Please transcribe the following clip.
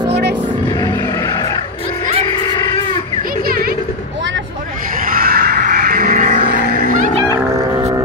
ये क्या है? ओवानासोरस।